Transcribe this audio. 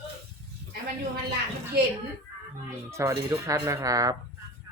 ให้มันอยู่หันหลังมันเย็น สวัสดีทุกท่านนะครับ